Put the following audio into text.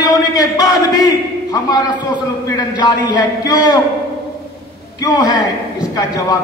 होने के बाद भी हमारा शोषण उत्पीड़न जारी है। क्यों है, इसका जवाब।